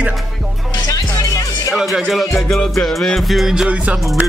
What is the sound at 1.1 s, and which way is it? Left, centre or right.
Music, left.